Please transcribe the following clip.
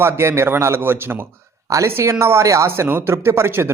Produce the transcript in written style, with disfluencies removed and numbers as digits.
అధ్యాయం 24 వచనము. అలసియున్న వారి ఆశను తృప్తిపరచెదను.